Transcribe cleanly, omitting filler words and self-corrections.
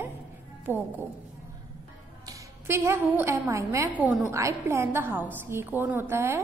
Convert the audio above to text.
Pogo. फिर है who am आई, मैं कौन हूँ। I plan the house, ये कौन होता है?